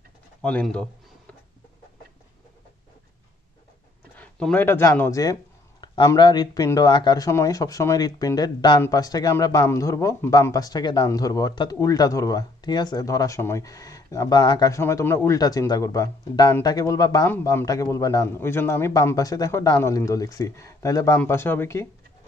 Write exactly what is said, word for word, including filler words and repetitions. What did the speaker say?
অলিন্দ। তোমরা এটা জানো যে আমরা হৃৎপিণ্ড আঁকার সময় সবসময় হৃৎপিণ্ডের ডান পাশ থেকে আমরা বাম ধরবো, বাম পাশ থেকে ডান ধরবো, অর্থাৎ উল্টা ধরবা, ঠিক আছে? ধরার সময় বা আঁকার সময় তোমরা উল্টা চিন্তা করবা, ডানটাকে বলবা বাম, বামটাকে বলবা ডান। ওই জন্য আমি বাম পাশে দেখো ডান অলিন্দ লিখছি, তাহলে বাম পাশে হবে কি?